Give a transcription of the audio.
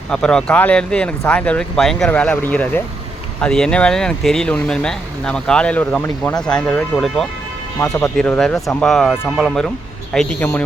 அப்புறம் காலையிலேருந்து எனக்கு சாயந்தரம் வரைக்கும் பயங்கர வேலை அப்படிங்கிறாரு. அது என்ன வேலைன்னு எனக்கு தெரியல உண்மையிலுமே. நம்ம காலையில் ஒரு கம்பெனிக்கு போனால் சாயந்தரம் வரைக்கும் உழைப்போம். மாதம் 10-20,000 ரூபா சம்பளம் வரும். IT company.